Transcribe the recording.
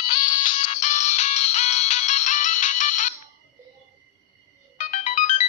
(no speech)